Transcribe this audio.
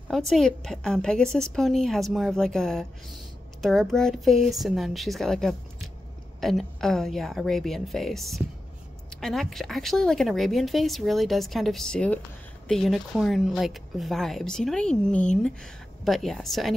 I would say Pegasus Pony has more of like a thoroughbred face, and then she's got like an Arabian face. And actually, like an Arabian face really does kind of suit the unicorn like vibes, you know what I mean? But yeah, so.